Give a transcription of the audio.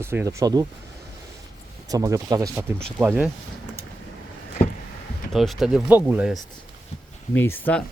Przesunie do przodu, co mogę pokazać na tym przykładzie, to już wtedy w ogóle jest miejsca.